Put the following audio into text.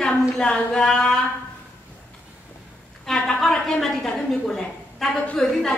တၢ်မုၢ်လၢ်အဂၤ တၢ်ကီတၢ်ခဲမၤတံာ်တာ်သုမနုၤကိးလဲၣ်, တၢ်ကခုၣ်သုသး